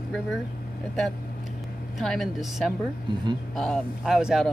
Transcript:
River at that time in December. Mm-hmm. I was out on